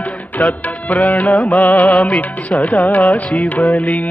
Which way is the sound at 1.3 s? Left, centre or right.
Centre.